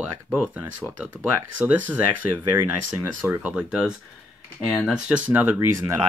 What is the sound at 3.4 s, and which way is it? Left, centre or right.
Speech, centre.